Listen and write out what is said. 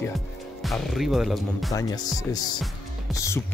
Arriba de las montañas es súper.